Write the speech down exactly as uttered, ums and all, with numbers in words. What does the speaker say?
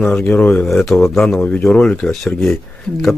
Наш герой этого данного видеоролика Сергей, mm.